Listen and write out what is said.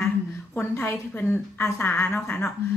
คนไทยที่เพิ่นอาสาเนาะค่ะเนาะ